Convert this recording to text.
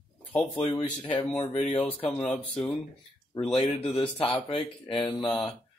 Hopefully we should have more videos coming up soon related to this topic, and